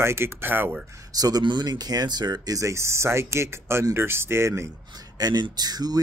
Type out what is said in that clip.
Psychic power. So the moon in Cancer is a psychic understanding, an intuitive.